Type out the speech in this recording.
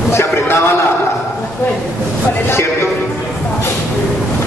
Se apretaba la, ¿cierto?